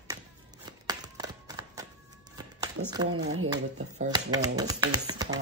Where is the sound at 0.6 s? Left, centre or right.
Centre.